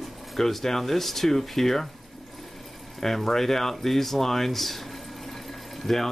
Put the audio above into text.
Goes down this tube here and right out these lines down.